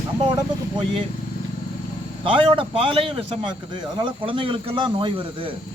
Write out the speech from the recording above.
நம்ம உடம்புக்கு போய் தாயோட பாலையும் விஷமாக்குது. அதனால குழந்தைகளுக்கெல்லாம் நோய் வருது.